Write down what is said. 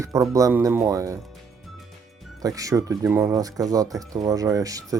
Проблем немає. Так що тоді можна сказати, хто вважає, що це